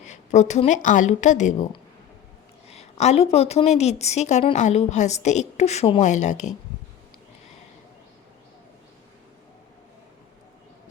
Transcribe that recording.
প্রথমে আলুটা দেব। আলু প্রথমে দিচ্ছি কারণ আলু ভাজতে একটু সময় লাগে।